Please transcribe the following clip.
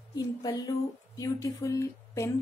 In pallu, beautiful pen.